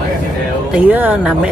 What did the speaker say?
Tía nằm.